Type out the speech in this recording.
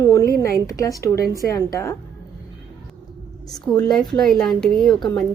Only 9th class స్టూడెంట్సే అంట. School లైఫ్లో ఇలాంటివి ఒక మంచి.